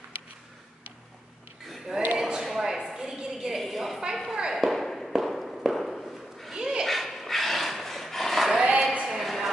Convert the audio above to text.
Good choice. Get it, get it, get it. Don't fight for it. Get it. Good, Tim. Now.